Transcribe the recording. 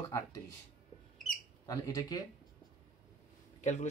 38। তাহলে এটাকে ক্যালকুলেশন।